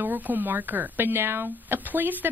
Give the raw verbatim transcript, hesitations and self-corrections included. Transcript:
Historical marker, but now a place that